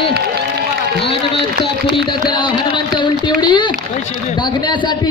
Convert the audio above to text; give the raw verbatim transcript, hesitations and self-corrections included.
हनुमंत पुरी त्याचं नाव, हनुमंत उलटी उडी बघण्यासाठी.